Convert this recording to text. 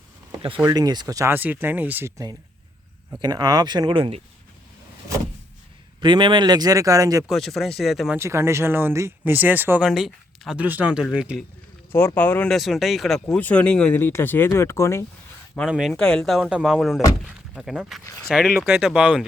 ఇట్లా ఫోల్డింగ్ చేసుకోవచ్చు, ఆ సీట్నైనా ఈ సీట్నైనా, ఓకేనా? ఆ ఆప్షన్ కూడా ఉంది. Premium and luxury car అని చెప్పుకోవచ్చు ఫ్రెండ్స్. ఇదైతే మంచి కండిషన్లో ఉంది, మిస్ చేసుకోకండి, అదృష్టవంతులు vehicle. Four power Windows ఉంటాయి. ఇక్కడ కూర్చొని ఇట్లా చేతి పెట్టుకొని మనం వెనక వెళ్తూ ఉంటే మామూలు ఉండదు, ఓకేనా? సైడ్ లుక్ అయితే బాగుంది.